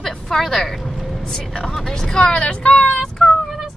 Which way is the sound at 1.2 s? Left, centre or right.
Centre.